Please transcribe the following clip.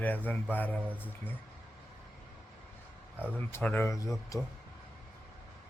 अजून 12 वाजत नाही, अजून थोडा वेळ झोपतो.